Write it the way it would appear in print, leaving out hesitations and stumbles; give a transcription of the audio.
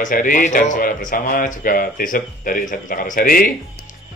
Karoseri dan Suara Bersama juga t-shirt dari Insight Karoseri.